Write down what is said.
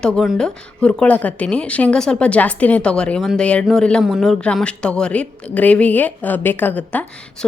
ತೊಗೊಂಡು ಹುರ್ಕೊಳಕತ್ತೀನಿ. ಶೇಂಗಾ ಸ್ವಲ್ಪ ಜಾಸ್ತಿನೇ ತೊಗೋರಿ, ಒಂದು 200 ಇಲ್ಲ 300 ಗ್ರಾಮಷ್ಟು ತೊಗೋರಿ, ಗ್ರೇವಿಗೆ ಬೇಕಾಗುತ್ತಾ. ಸೊ.